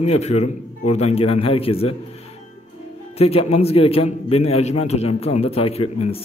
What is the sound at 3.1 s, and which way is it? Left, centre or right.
A man's voice, left.